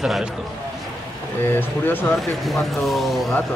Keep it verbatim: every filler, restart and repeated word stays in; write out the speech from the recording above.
Será esto? Eh, es curioso Arctic jugando gato.